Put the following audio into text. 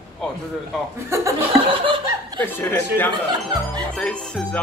哦，就是哦，被学员刁了。这一次是要。